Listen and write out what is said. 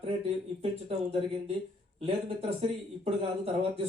Doctorate ఇప్పించడం జరిగింది. లేదు మిత్రశ్రీ, ఇప్పుడు కాదు తర్వాత.